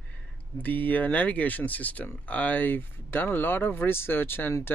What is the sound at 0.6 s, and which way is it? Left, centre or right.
Speech, left.